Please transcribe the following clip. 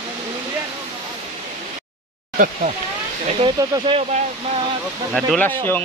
Ito sa'yo. Nadulas yung